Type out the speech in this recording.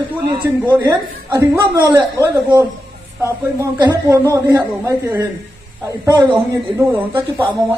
Tuni chin gol hin, alhing lom lou le, loi le gol. Koima kahe pon no, nei het lou mai thei hin. I pau jong hin, i nu jong kakipah mama.